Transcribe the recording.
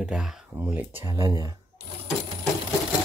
Udah mulai jalan ya.